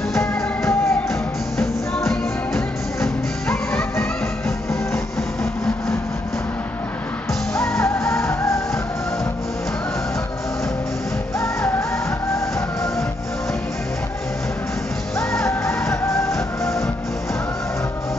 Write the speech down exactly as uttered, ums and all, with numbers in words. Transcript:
Matter when, it's always a good time.